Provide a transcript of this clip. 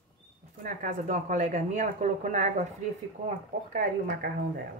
Eu fui na casa de uma colega minha, ela colocou na água fria, ficou uma porcaria o macarrão dela.